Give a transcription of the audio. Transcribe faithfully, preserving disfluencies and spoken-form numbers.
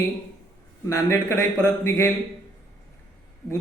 नांदेडकडे परत निघेल.